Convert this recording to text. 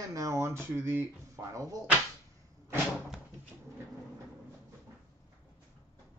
And now on to the final vaults.